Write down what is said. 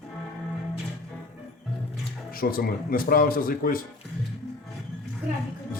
Що це ми? Не справимося з якоюсь Крабиком.